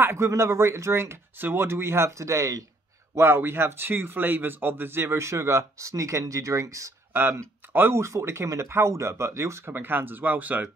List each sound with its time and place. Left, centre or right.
0.0 s a man's voice: right
3.2 s a man's voice: right
7.1 s a man's voice: right